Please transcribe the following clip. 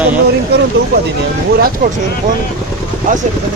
Ring કરું ને તો ઉપાધિ નહીં. હું રાજકોટ છું, ફોન આવશે તો.